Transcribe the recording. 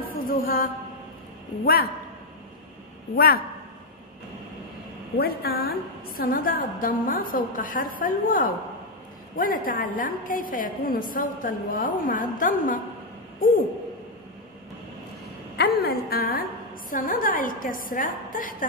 نلفظها و و. والآن سنضع الضمة فوق حرف الواو ونتعلم كيف يكون صوت الواو مع الضمة أو. أما الآن سنضع الكسرة تحت.